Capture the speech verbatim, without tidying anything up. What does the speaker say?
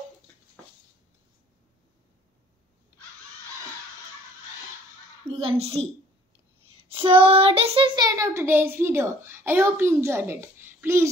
You can see. So this is the end of today's video. I hope you enjoyed it. Please.